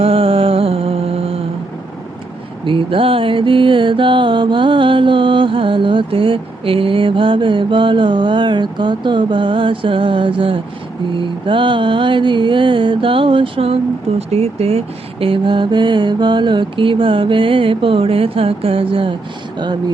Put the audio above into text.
বিদায় দিয়ে দাও ভালো হালতে, এভাবে বলো আর কত বাঁচা যায়। বিদায় দিয়ে দাও সন্তুষ্টিতে, এভাবে বলো কিভাবে পড়ে থাকা যায়। আমি।